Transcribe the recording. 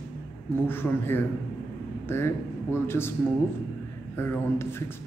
Move from here. They will just move around the fixed.